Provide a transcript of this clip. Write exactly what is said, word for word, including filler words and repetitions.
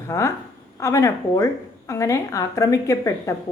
അവനപ്പോൾ അങ്ങനെ ആക്രമിക്കപ്പെട്ടപ്പോൾ.